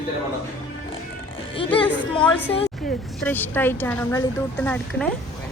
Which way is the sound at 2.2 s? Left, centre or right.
Centre.